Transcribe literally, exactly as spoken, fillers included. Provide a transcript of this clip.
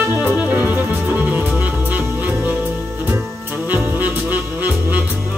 (no speech)